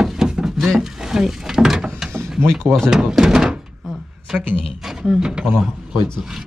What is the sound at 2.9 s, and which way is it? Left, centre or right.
Door, centre.